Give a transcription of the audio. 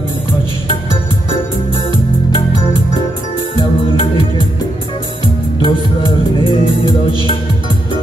Qoch. Davr ekan do'stlar, ne iloj.